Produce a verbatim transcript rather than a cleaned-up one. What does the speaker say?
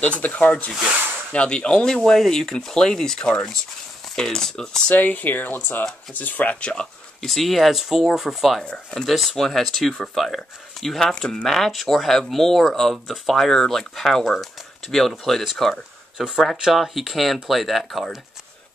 Those are the cards you get. Now, the only way that you can play these cards is, let's say here, let's uh, this is Frakjaw. You see he has four for fire, and this one has two for fire. You have to match or have more of the fire, like, power to be able to play this card. So Frakjaw, he can play that card.